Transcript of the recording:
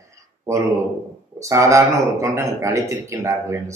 ஒரு சாதாரண ஒரு தொண்டனுக்கு அளித்திருக்கின்றார்கள் என்று.